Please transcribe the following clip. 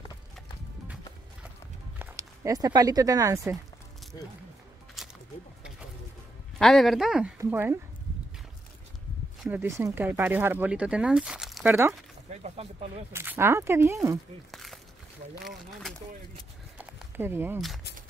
Este palito es de Nance. Sí. Ah, ¿de verdad? Bueno. Nos dicen que hay varios arbolitos de Nance. ¿Perdón? Aquí hay bastante palo de ese. Ah, qué bien. Sí. Guayaba, Nance, todo aquí. Qué bien.